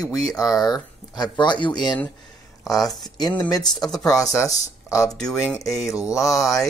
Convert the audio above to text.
We have brought you in the midst of the process of doing a live.